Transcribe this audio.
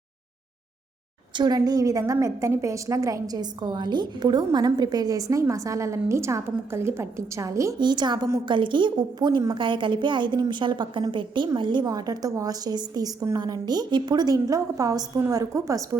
చూడండి, ఈ విధంగా మెత్తని పేస్ట్లా గ్రైండ్ చేసుకోవాలి. ఇప్పుడు మనం ప్రిపేర్ చేసిన ఈ మసాలాలన్నీ చేప ముక్కలకి పట్టించాలి. ఈ చేప ముక్కలకి ఉప్పు నిమ్మకాయ కలిపి 5 నిమిషాలు పక్కన పెట్టి మళ్ళీ వాటర్తో వాష్ చేసి తీసుకున్నానండి. ఇప్పుడు దీంట్లో ఒక పావు స్పూన్ వరకు పసుపు.